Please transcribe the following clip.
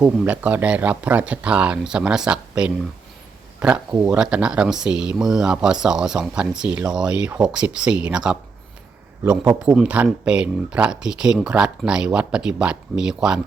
พุ่มและก็ได้รับพระราชทานสมณศักดิ์เป็น พระครูรัตนรังสีเมื่อพศ 2464 นะครับ หลวงพ่อพุ่มท่านเป็นพระที่เคร่งครัดในวัดปฏิบัติมีความ